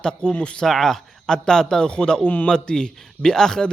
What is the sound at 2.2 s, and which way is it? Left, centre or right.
Speech, left.